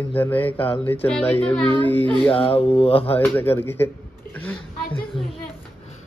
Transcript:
काम नहीं चल रहा, ये भी आ वो आ ऐसे करके। अच्छा सुन।